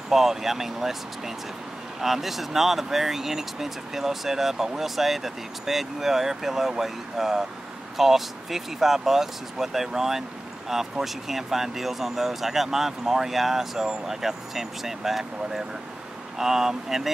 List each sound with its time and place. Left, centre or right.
0.1 s speech: centre